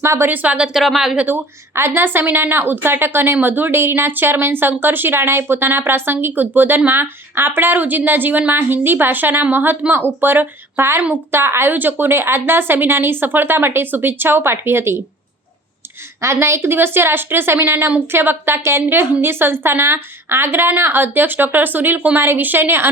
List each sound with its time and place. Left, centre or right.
0.0 s a woman's voice: right
0.3 s speech: right
0.7 s speech: centre
1.3 s a woman's voice: right
16.2 s speech: right